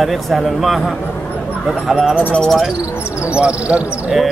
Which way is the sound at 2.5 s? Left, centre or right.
Centre.